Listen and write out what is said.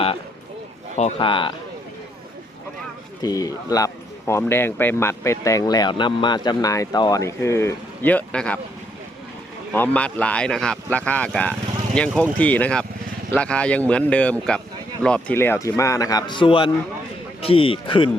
พ่อค้า ที่รับหอมแดงไปหมัดไปแต่งแล้วนำมาจำหน่ายต่อนี่คือเยอะนะครับ หอมมัดหลายนะครับ ราคากะยังคงที่นะครับ ราคายังเหมือนเดิมกับรอบที่แล้วที่มานะครับ ส่วน ที่ขึ้น